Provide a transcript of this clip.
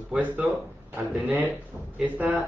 Supuesto, al tener esta